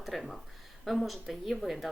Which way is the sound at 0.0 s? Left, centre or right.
Centre.